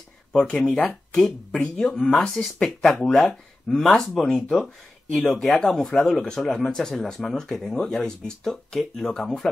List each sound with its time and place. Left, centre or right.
0.3 s speech: centre
5.0 s speech: centre
5.3 s speech: centre